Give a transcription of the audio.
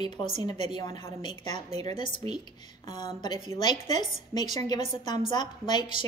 Be posting a video on how to make that later this week. But if you like this, make sure and give us a thumbs up, like, share.